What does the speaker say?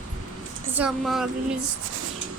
Güzel mavimiz.